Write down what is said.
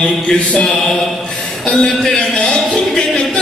के साथ। अल्लाह तेरा नाम सुन के।